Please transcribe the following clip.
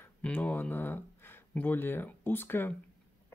Но она более узкая.